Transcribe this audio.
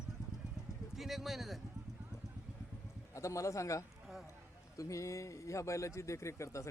3 एक महिने झाले. आता मला सांगा, तुम्ही ह्या बैलाची देखरेख करता.